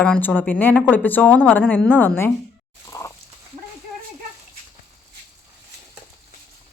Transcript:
കാണിച്ചോളൂ. പിന്നെ എന്നെ കുളിപ്പിച്ചോന്ന് പറഞ്ഞ് നിന്ന് തന്നേ.